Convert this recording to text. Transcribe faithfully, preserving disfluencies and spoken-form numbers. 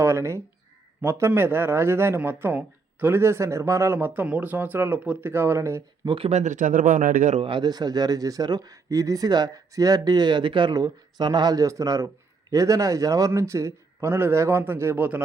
కావాలని, మొత్తం మీద రాజధాని మొత్తం తొలిదశ నిర్మాణాలు మొత్తం మూడు సంవత్సరాల్లో పూర్తి కావాలని ముఖ్యమంత్రి చంద్రబాబు నాయుడు గారు ఆదేశాలు జారీ చేశారు. ఈ దిశగా సిఆర్డీఏ అధికారులు సన్నాహాలు చేస్తున్నారు. ఏదైనా ఈ జనవరి నుంచి పనులు వేగవంతం చేయబోతున్నారు.